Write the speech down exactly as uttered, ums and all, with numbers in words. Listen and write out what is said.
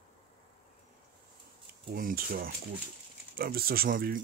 Und ja, gut, da wisst ihr schon mal, wie